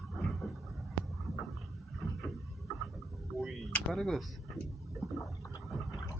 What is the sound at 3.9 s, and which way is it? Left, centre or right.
Speech, centre.